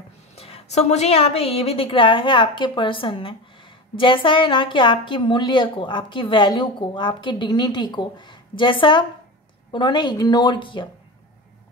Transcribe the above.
सो मुझे यहाँ पे ये भी दिख रहा है आपके पर्सन ने जैसा है ना कि आपकी मूल्य को, आपकी वैल्यू को, आपकी डिग्निटी को जैसा उन्होंने इग्नोर किया।